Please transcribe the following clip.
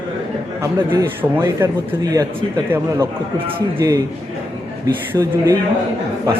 আমরা যে সময়টার মধ্যে দিয়ে যাচ্ছি, তাতে আমরা লক্ষ্য করছি যে বিশ্বজুড়েই।